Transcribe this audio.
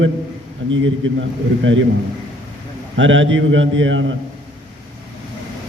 അംഗീകരിക്കുന്ന ഒരു കാര്യമാണ്. ആ രാജീവ് ഗാന്ധിയെയാണ്.